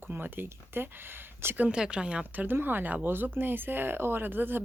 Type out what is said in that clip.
Dokunmatiği gitti. Çıkıntı ekran yaptırdım. Hala bozuk. Neyse, o arada da tabii.